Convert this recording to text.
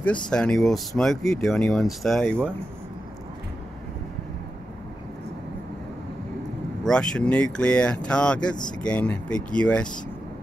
Only will smoke you, do anyone's dirty work. Russian nuclear targets, again, big US.